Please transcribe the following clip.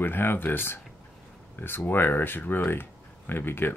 Would have this wire. I should really maybe get